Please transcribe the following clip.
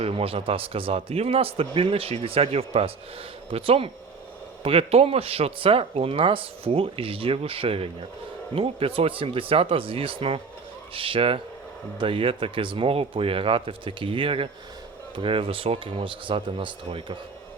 Можна так сказати. І в нас стабільних 60 FPS. При тому, що це у нас Full HD розширення. Ну, 570, звісно, ще дає таки змогу поіграти в такі ігри при високих, можна сказати, настройках.